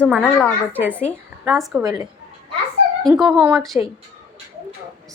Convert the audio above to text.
మన వ్లాగ్ వచ్చేసి రాసుకో వెళ్ళి ఇంకో హోంవర్క్ చెయ్యి.